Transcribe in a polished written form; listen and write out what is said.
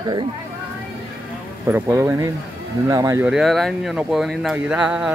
Pero puedo venir la mayoría del año, no puedo venir Navidad.